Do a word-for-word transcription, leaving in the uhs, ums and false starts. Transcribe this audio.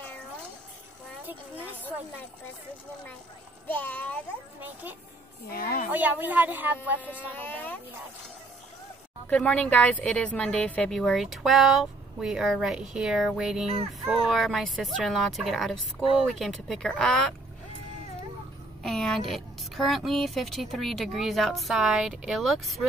Take this, like my breakfast in my bed. Make it. Yeah. Oh yeah, we had to have breakfast on our bed. We had to. Good morning, guys. It is Monday, February twelfth. We are right here waiting for my sister-in-law to get out of school. We came to pick her up. And it's currently fifty-three degrees outside. It looks really